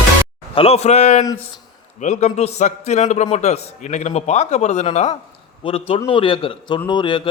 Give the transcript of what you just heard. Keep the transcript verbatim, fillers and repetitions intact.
Hello friends, welcome to Sakthi Land Promoters. இன்றைக்கி நம்ம பார்க்க போகிறது என்னென்னா, ஒரு தொண்ணூறு ஏக்கர் தொண்ணூறு ஏக்கர்.